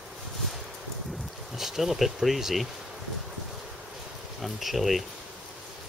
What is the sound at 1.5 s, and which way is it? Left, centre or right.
Speech, centre.